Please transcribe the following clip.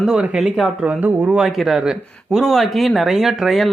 வந்து ஒரு ஹெலிகாப்டர் வந்து உருவாக்கிறாரு. உருவாக்கி நிறைய ட்ரையல்.